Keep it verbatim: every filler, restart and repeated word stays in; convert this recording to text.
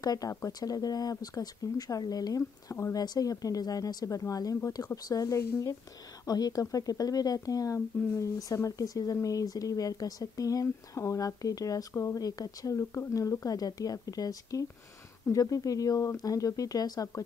Cut आपको अच्छा लग रहा है, आप उसका स्क्रीनशॉट ले लें और वैसे ही अपने डिज़ाइनर से बनवा लें, बहुत ही खूबसूरत लगेंगे और ये कंफर्टेबल भी रहते हैं। आप समर के सीज़न में इजीली वेयर कर सकती हैं और आपकी ड्रेस को एक अच्छा लुक लुक आ जाती है आपकी ड्रेस की। जो भी वीडियो जो भी ड्रेस आपको।